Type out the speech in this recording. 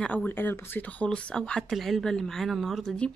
أو الآلة البسيطة خالص، أو حتى العلبة اللي معانا النهارده دي.